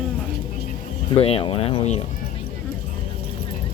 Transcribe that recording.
เบอร์ L นะบ่มีดอก